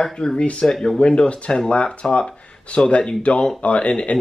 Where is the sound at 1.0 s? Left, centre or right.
Left.